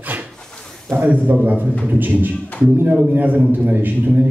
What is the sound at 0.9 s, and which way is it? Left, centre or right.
A man's voice, right.